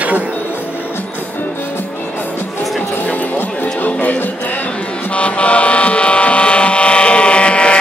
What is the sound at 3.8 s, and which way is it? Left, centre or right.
Music, left.